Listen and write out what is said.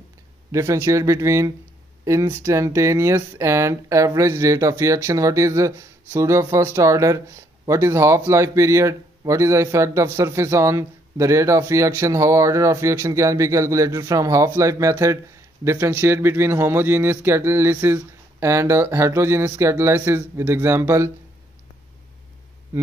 Differentiate between instantaneous and average rate of reaction. What is pseudo first order? What is half-life period? What is the effect of surface on the rate of reaction? How order of reaction can be calculated from half-life method? Differentiate between homogeneous catalysis and heterogeneous catalysis with example.